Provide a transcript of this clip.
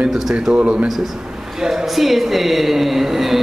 ¿Usted todos los meses? Sí.